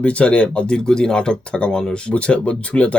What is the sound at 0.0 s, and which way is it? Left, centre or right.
Speech, left.